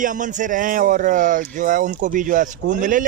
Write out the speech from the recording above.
अमन से रहें और जो है उनको भी जो है सुकून मिले।